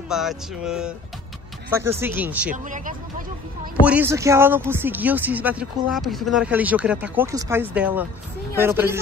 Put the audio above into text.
Batman. Só que é o seguinte. A mulher gata não pode ouvir falar em Por isso que ela não conseguiu se matricular, porque foi na hora que a Joker atacou que os pais dela foram Sim, eu acho que eles